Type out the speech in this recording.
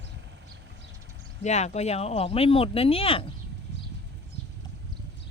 หญ้าก็ยังเอาออกไม่หมดนะเนี่ย